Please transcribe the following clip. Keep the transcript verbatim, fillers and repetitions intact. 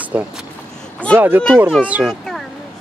Сзади тормоз же.